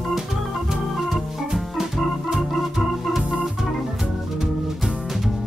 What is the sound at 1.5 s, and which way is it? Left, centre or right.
Organ, centre.